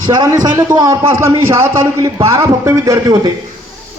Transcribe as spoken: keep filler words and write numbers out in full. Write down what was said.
सरांनी सांगितलं, दोन हजार पाचला मी शाळा चालू केली, बारा फक्त विद्यार्थी होते.